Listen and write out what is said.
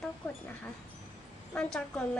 ต้องกดนะคะ มันจะกด